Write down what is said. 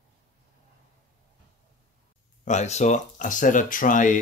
Right, so I said I'd try